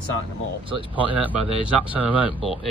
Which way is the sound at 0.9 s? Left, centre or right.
Centre.